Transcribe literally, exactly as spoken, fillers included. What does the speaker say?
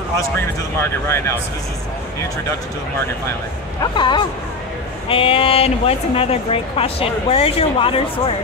Us bringing it to the market right now. So this is the introduction to the market finally. Okay. And what's another great question? Where's your water source?